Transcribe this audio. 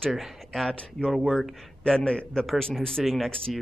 At your work than the person who's sitting next to you.